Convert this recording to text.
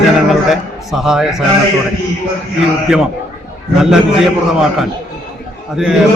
ജനങ്ങളുടെ സഹായ സഹകരണത്തോടെ ഈ ഉദ്യമം നല്ല വിജയപ്രദമാക്കാൻ അതിന്.